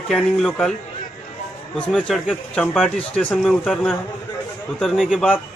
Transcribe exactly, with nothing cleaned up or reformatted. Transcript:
Canning local, उसमें चढ़ के चंपाहाटी स्टेशन में उतरना है। उतरने के बाद।